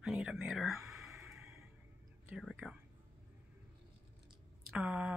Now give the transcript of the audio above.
I need a mirror. There we go.